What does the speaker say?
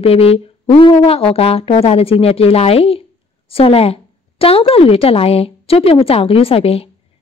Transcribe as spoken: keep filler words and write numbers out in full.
ပေးပြီးဝူဝဝအော်ကဒေါသတကြီးနဲ့ပြေးလာတယ်။ဇော်လန်တောင်းကလူတွေတက်လာရင်ကျုပ်ပြုတ်မကြောက်ဂရုစိုက်ပဲ။